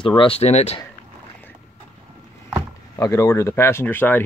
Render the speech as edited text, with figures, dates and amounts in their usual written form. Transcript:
The rust in it. I'll get over to the passenger side.